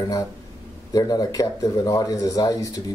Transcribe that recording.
They're not a captive an audience as I used to be.